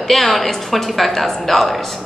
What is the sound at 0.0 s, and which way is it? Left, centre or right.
A woman's voice, centre.